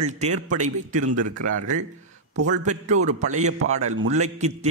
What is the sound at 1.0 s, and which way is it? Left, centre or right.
Speech, right.